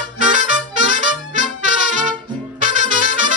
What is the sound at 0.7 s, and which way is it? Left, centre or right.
Music, right.